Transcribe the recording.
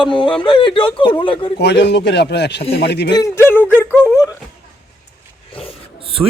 আমরা এটাও কল্পনা করি। কয়জন লোকের আপনারা একসাথে মাটি দিবেন? তিনটা লোকের কবর।